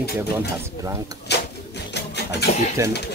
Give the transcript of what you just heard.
Everyone has drunk, has eaten.